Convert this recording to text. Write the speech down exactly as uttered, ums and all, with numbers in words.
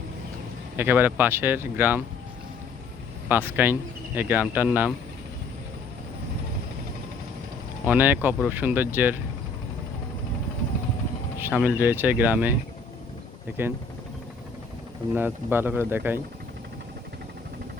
একেবারে পাশের গ্রাম পাঁচখাইন, এই গ্রামটার নাম। অনেক অপরূপ সৌন্দর্যের সামিল রয়েছে গ্রামে। দেখেন, আপনার ভালো করে দেখাই।